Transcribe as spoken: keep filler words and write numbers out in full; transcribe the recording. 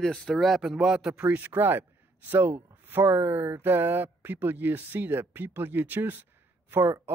Is the rap and what to prescribe. So for the people you see, the people you choose, for.